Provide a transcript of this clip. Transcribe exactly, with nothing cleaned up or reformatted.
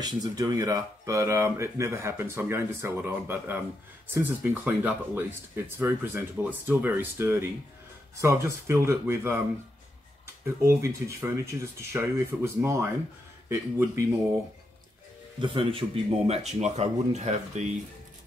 Of doing it up, but um, it never happened, so I'm going to sell it on. But um, since it's been cleaned up, at least, it's very presentable. It's still very sturdy. So I've just filled it with um, all vintage furniture just to show you. If it was mine, it would be more, the furniture would be more matching. Like I wouldn't have the